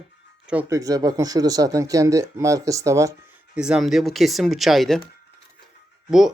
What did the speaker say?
Çok da güzel. Bakın şurada zaten kendi markası da var. Nizam diye. Bu kesin bu çaydı. Bu.